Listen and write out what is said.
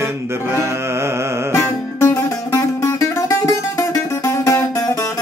Δέντρα.